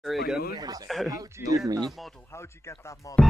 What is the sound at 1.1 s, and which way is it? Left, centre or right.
Speech, right.